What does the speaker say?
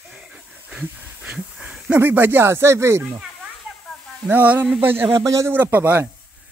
Non mi bagnare, stai fermo. No, non mi bagnare, mi ha bagnato pure a papà, eh.